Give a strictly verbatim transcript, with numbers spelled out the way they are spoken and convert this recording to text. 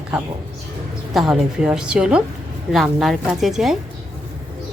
দেখাবো। তাহলে ভিউয়ার্স, চলুন রান্নার কাজে যাই।